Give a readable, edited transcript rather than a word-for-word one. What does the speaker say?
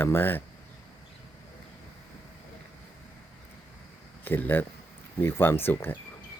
มาก เห็นแล้ว มีความสุขฮะ